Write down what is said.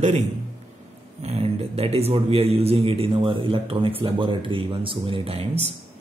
And that is what we are using it in our electronics laboratory even so many times.